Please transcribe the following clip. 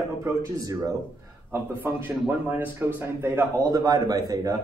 Approaches 0 of the function 1 minus cosine theta all divided by theta.